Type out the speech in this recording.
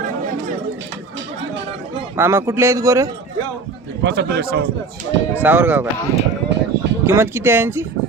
मामा, कुठले आहेत गोरे? सावरगाव का? किंमत किती आहे यांची?